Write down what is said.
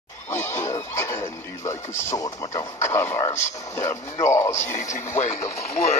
With their candy-like assortment of colors, their nauseating way of